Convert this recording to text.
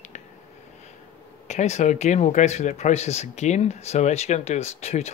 Okay, so again, we'll go through that process again. So we're actually going to do this two